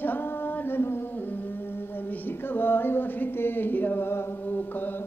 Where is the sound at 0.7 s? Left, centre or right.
Left.